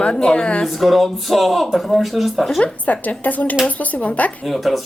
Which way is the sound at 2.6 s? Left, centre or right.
Left.